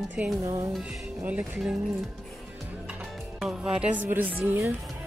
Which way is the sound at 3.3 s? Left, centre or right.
Centre.